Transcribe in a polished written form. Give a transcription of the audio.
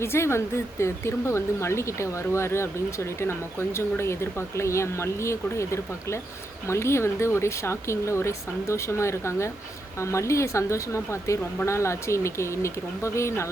விஜய் வந்து திரும்ப வந்து மல்லிக்கிட்ட வருவார் அப்படின்னு சொல்லிட்டு நம்ம கொஞ்சம் கூட எதிர்பார்க்கல. ஏன் மல்லியை கூட எதிர்பார்க்கல. மல்லியை வந்து ஒரே ஷாக்கிங்கில் ஒரே சந்தோஷமாக இருக்காங்க. மல்லியை சந்தோஷமாக பார்த்தே ரொம்ப நாள் ஆச்சு. இன்றைக்கி ரொம்பவே நல்லா.